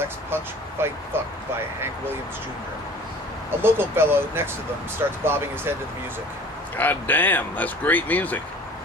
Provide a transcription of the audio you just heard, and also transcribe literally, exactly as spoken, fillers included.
Punch, Fight, Fuck by Hank Williams Junior A local fellow next to them starts bobbing his head to the music. God damn, that's great music.